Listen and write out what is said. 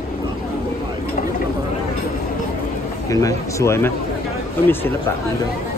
เห็นไหมสวยไหม ก็มีศิลปะเหมือนเดิม